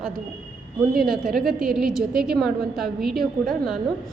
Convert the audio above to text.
ಅದು ಮುಂದಿನ ತರಗತಿಯಲ್ಲಿ ಜೊತೆಗೆ ಮಾಡುವಂಥ ವಿಡಿಯೋ ಕೂಡ ನಾನು.